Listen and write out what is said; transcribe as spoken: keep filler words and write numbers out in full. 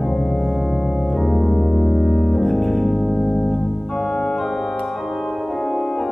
(no speech)